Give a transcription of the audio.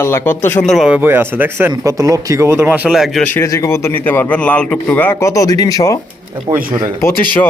আল্লাহ, কত সুন্দর ভাবে বই আছে দেখছেন, কত লক্ষ্মী কবুতর মাশাআল্লাহ। এক জোড়া সিরাজি কবুতর নিতে পারবেন, লাল টুকটুকা। কত দুই ডিম সহ? 2500 টাকা। 2500।